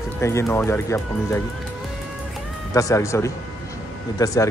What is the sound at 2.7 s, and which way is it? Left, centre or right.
Speech, centre.